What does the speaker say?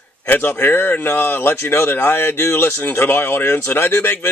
Heads up here and let you know that I do listen to my audience and I do make videos.